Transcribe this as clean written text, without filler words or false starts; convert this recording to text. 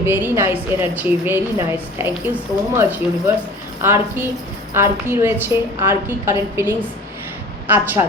Very nice energy, very nice. Thank you so much, universe. আর কি রয়েছে? আর কি current feelings? আচ্ছা।